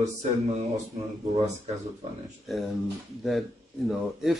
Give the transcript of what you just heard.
Седма, осма глава се казва това нещо. And that, if